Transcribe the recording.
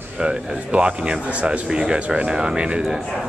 Is blocking emphasized for you guys right now? I mean,